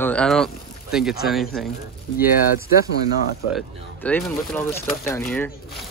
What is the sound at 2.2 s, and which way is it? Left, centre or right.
Speech, left.